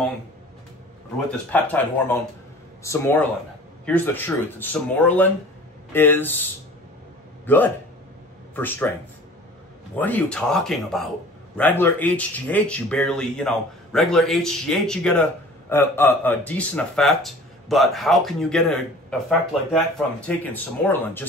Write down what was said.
Or with this peptide hormone, Sermorelin. Here's the truth. Sermorelin is good for strength. What are you talking about? Regular HGH, you barely, you know, regular HGH, you get a decent effect, but how can you get an effect like that from taking Sermorelin?